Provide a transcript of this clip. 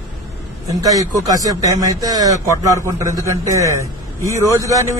ఇంకా ఎక్కువ కాసేపు టైం అయితే కొట్లాడుకుంటారు. ఎందుకంటే ఈ రోజు కానీ.